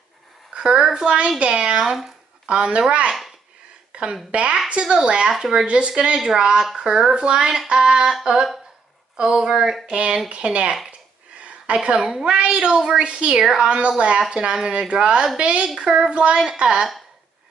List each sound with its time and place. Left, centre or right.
0.6 s a sound: right
0.9 s a woman's voice: right
1.9 s speech: centre
2.4 s speech: right
3.9 s a sound: right
4.3 s a woman's voice: right; by 5.7 s centre
5.7 s a woman's voice: right
6.1 s a woman's voice: centre
9.5 s speech: centre
9.8 s a woman's voice: right
12.0 s speech: centre
12.3 s a woman's voice: right